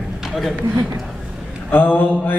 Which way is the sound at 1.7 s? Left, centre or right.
Left.